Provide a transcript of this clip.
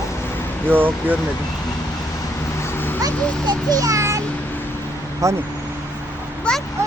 Yok, görmedim. Bak işte tren. Hani? Bak.